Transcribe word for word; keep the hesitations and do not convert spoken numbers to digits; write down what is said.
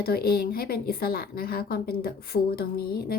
ตัวเองให้เป็นอิสระนะคะ ความเป็น The Fool ตรงนี้นะ